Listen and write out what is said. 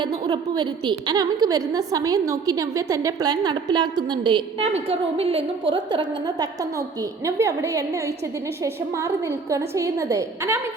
എന്ന് ഉറപ്പുവരുത്തി. അനാമിക വരുന്ന സമയം നോക്കി നവ്യ തന്റെ പ്ലാൻ നടപ്പിലാക്കുന്നുണ്ട്. അനാമിക റൂമിൽ നിന്നും പുറത്തിറങ്ങുന്ന തക്കം നോക്കി നവ്യ അവിടെ എണ്ണ ഒഴിച്ചതിന് ശേഷം മാറി നിൽക്കുകയാണ് ചെയ്യുന്നത്. അനാമിക.